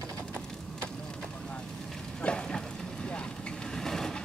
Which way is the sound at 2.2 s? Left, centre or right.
Centre.